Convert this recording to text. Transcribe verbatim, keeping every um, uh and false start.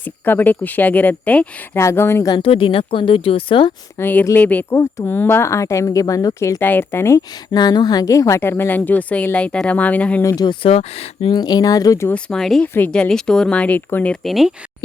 ಸಿಕ್ಕಾಪಟ್ಟೆ ಖುಷಿಯಾಗಿರುತ್ತೆ. ರಾಘವನಿಗಂತೂ ದಿನಕ್ಕೊಂದು ಜ್ಯೂಸು ಇರಲೇಬೇಕು. ತುಂಬ ಆ ಟೈಮಿಗೆ ಬಂದು ಕೇಳ್ತಾ ಇರ್ತಾನೆ. ನಾನು ಹಾಗೆ water melon juice ಇಲ್ಲ ಈ ಥರ ಮಾವಿನ ಹಣ್ಣು ಜ್ಯೂಸು ಏನಾದರೂ ಜ್ಯೂಸ್ ಮಾಡಿ ಫ್ರಿಜ್ಜಲ್ಲಿ ಸ್ಟೋರ್ ಮಾಡಿ ಇಟ್ಕೊಂಡಿರ್ತೀನಿ.